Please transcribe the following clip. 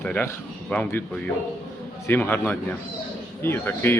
Коментарях вам відповім. Всім гарного дня. І такий.